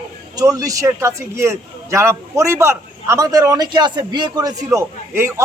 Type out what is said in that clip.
40-এর কাছে গিয়ে যারা পরিবার, আমাদের অনেকে আছে বিয়ে করেছিল, এই।